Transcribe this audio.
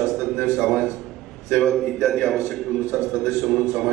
शास्त्रज्ञ, समाजसेवक इत्यादी आवश्यकतेनुसार सदस्य म्हणून समावेश.